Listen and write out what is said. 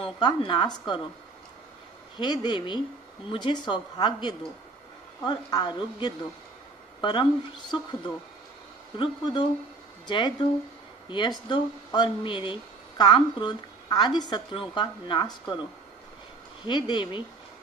का नाश करो। हे देवी, मुझे सौभाग्य दो और आरोग्य दो, परम सुख दो, रूप दो, जय दो, यश दो और मेरे काम क्रोध आदि शत्रुओं का नाश करो। हे देवी,